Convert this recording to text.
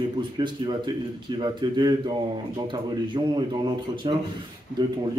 Épouse pieuse qui va t'aider dans ta religion et dans l'entretien de ton lien.